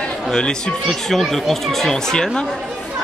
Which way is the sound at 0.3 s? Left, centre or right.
Centre.